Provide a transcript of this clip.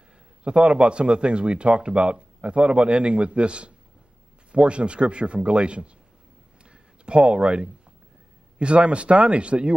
So I thought about some of the things we talked about. I thought about ending with this portion of Scripture from Galatians. It's Paul writing. He says, I'm astonished that you